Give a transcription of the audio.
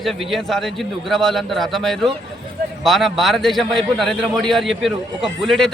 విజయం సాధించింది, ఉగ్రవాదులందరూ హతమయ్యారు. భారతదేశం వైపు నరేంద్ర మోడీ గారు చెప్పారు, ఒక బుల్లెట్ అయితే.